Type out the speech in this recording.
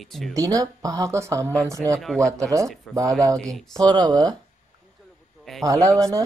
දින 5ක සම්මන්ත්‍රණයක් වූ අතර බාධාවකින් තොරව පළවන.